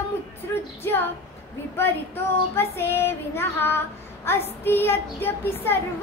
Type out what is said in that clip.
मुत्सृज्य विपरीतोपसेविनः। अस्ति यद्यपि सर्व।